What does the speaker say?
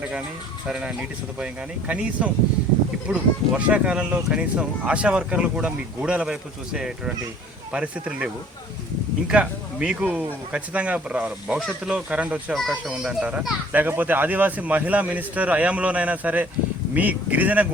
కానీ సరైన నీటి సదుపాయం కానీ, కనీసం ఇప్పుడు వర్షాకాలంలో కనీసం ఆశా వర్కర్లు కూడా మీ గూడాల వైపు చూసేటువంటి పరిస్థితులు లేవు. ఇంకా మీకు ఖచ్చితంగా భవిష్యత్తులో కరెంట్ వచ్చే అవకాశం ఉందంటారా? లేకపోతే ఆదివాసీ మహిళా మినిస్టర్ హయాంలోనైనా సరే మీ గిరిజన